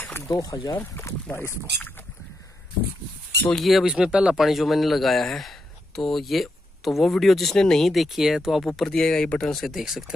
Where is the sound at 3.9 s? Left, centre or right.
Centre.